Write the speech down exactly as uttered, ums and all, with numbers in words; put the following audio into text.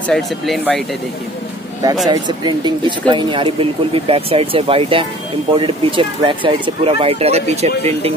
Side से plain white है, देखिए बैक साइड से प्रिंटिंग भी छपाई नहीं आ रही बिल्कुल भी। बैक साइड से वाइट है, इम्पोर्टेड, पीछे बैक साइड से पूरा वाइट रहता है, पीछे प्रिंटिंग।